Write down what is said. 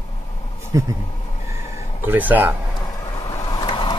これさ。